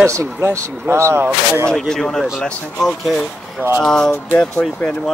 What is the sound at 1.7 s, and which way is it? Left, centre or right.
Speech, centre.